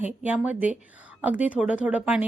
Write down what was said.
यामध्ये अगदी थोडं थोडं पाणी.